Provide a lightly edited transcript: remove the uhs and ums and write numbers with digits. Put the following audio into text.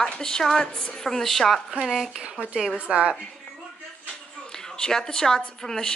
Got the shots from the shot clinic. What day was that? She got the shots from the